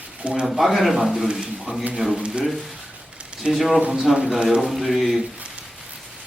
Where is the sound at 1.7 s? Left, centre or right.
Right.